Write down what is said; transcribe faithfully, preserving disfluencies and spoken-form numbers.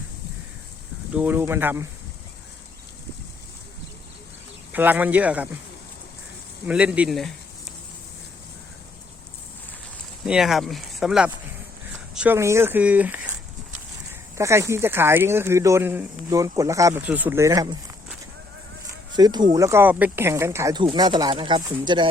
ดูดูมันทำ พลังมันเยอะครับ มันเล่นดินเลย นี่นะครับสำหรับ ช่วงนี้ก็คือ ถ้าใครคิดจะขายนี่ก็คือโดนโดนกดราคาแบบสุดๆเลยนะครับ ซื้อถูกแล้วก็ไปแข่งกันขายถูกหน้าตลาดนะครับถึงจะได้